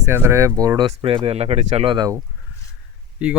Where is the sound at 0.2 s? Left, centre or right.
Right.